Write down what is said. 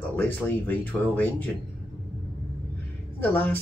The Leslie V12 engine. In the last